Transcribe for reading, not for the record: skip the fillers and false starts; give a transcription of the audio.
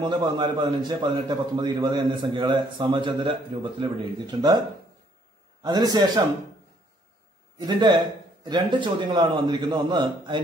3, 14, 15, 18, 19, 20 എന്നീ സംഖ്യകളെ സമചതുര രൂപത്തിൽ ഇവിടെ എഴുതിയിട്ടുണ്ട്. അതിനുശേഷം ഇതിന്റെ രണ്ട് ചോദ്യങ്ങളാണ് വന്നിരിക്കുന്നത്. ഒന്ന്,